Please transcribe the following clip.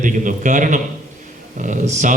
കാരണം.